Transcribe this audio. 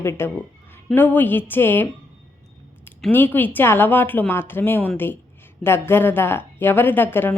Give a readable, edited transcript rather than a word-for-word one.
బిడ్డవు. నీకు ఇచ్చే అలవాట్లు మాత్రమే ఉంది. ఎవరి దగ్గర.